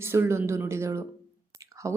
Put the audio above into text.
ಸುಳ್ಳೊಂದು ನುಡಿದಳು.